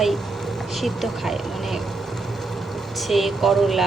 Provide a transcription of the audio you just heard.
সিদ্ধ খায়, মানে উচ্ছে, করলা।